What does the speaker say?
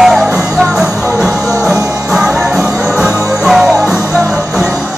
Gonna hold up. Hallelujah. Gonna.